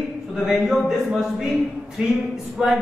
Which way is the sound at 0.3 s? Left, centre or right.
Centre.